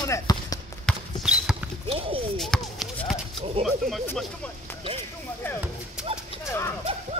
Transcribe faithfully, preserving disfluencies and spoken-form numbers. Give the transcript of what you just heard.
On that. Ooh. Too much, too much, too much, too much. Too much. Hell no. Hell no.